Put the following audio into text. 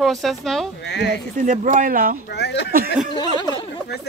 Process now? Yes, it's in the broiler. Broiler.